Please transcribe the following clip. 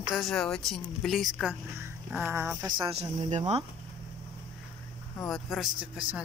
Тоже очень близко посажены дома. Вот, просто посмотрите.